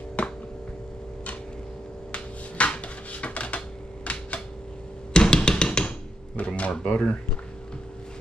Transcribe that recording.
A little more butter.